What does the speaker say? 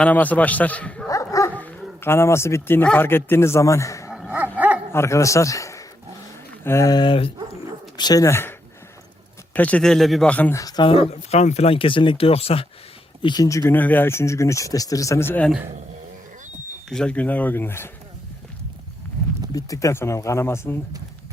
Kanaması başlar. Kanaması bittiğini fark ettiğiniz zaman arkadaşlar şeyle peçeteyle bir bakın, kan falan kesinlikle yoksa ikinci günü veya üçüncü günü çiftleştirirseniz en güzel günler o günler. Bittikten sonra kanamasının.